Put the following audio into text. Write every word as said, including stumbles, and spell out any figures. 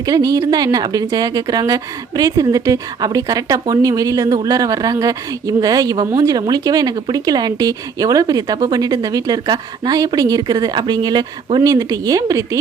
நீ இருந்தா என்ன அப்படின்னு ஜெயா கேட்குறாங்க. பிரீத்தி இருந்துட்டு அப்படி கரெக்டாக பொன்னி வெளியிலேருந்து உள்ளார வர்றாங்க. இவங்க இவ மூஞ்சில முழிக்கவே எனக்கு பிடிக்கல ஆண்டி, எவ்வளோ பெரிய தப்பு பண்ணிட்டு இந்த வீட்டில் இருக்கா, நான் எப்படி இங்கே இருக்கிறது அப்படிங்கல. பொன்னி இருந்துட்டு ஏன் பிரீத்தி?